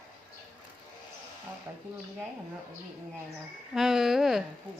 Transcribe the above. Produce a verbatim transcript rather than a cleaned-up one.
เอาไปที่นู่นไม่ได้เนาะมีอะไรเนาะ เออ ผู้